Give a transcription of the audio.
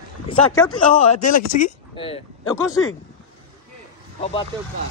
Isso aqui é, ó, é dele aqui, isso aqui? É. Eu consigo. Roubar teu carro.